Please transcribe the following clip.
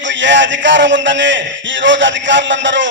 ఏ అధికారం ఉందని ఈ రోజు అధికారులందరూ.